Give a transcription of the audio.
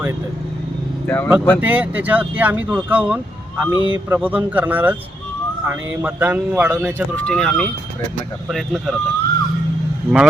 येतं. त्यामुळे फक्त ते त्याच्या ते आम्ही धुडकावून आम्ही प्रबोधन करणारच आणि मतदान वाढवण्याच्या दृष्टीने आम्ही प्रयत्न करा. प्रयत्न करत आहे. मला.